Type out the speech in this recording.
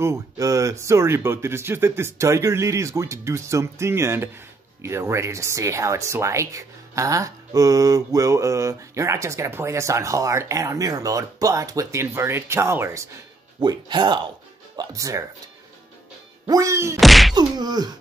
Oh, sorry about that. It's just that this tiger lady is going to do something and... You're ready to see how it's like? Huh? Well, You're not just gonna play this on hard and on mirror mode, but with the inverted colors. Wait, how? Observed. Wee!